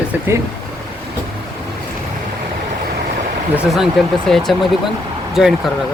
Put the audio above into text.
तसं ते जसं सांगतील तसं ह्याच्यामध्ये पण जॉईन करावं लागेल.